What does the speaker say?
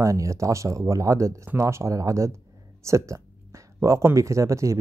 18 والعدد 12 على العدد 6، وأقوم بكتابته.